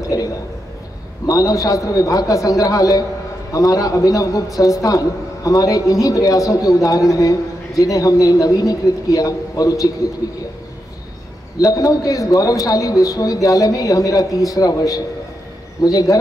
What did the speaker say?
करेगा। मानव शास्त्र विभाग का संग्रहालय, हमारा अभिनव गुप्त संस्थान हमारे इन्हीं प्रयासों के उदाहरण हैं जिन्हें हमने नवीनीकृत किया और उच्चीकृत भी किया। लखनऊ के इस गौरवशाली विश्वविद्यालय में यह मेरा तीसरा वर्ष है। मुझे गर्व।